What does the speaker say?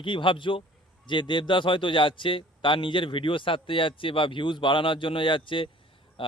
কি ভাবছো যে দেবদাস হয়তো যাচ্ছে, তার নিজের ভিডিও সারতে যাচ্ছে বা ভিউজ বাড়ানোর জন্য যাচ্ছে।